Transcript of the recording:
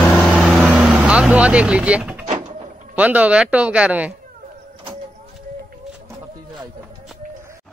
आप धुआं देख लीजिए, बंद हो गया टॉप गियर में।